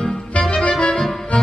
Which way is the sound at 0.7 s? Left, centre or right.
Left.